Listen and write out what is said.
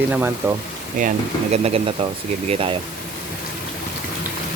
Naman to. Ayan, maganda-ganda to. Sige, bigay tayo.